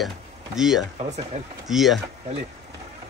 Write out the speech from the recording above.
دقيقة. خلاص يا خالي. دقيقة. خالي.